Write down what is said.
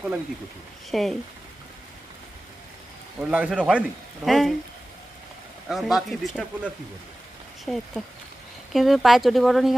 করলে আমি কি করতে পারবো? সেই। ওর লাগে সেটা হয়নি, ওটা হয়েছে। এখন বাকি ডিস্টার্ব করলে আর কি করবো? সেই তো, কিন্তু পায়ে চটি বড়।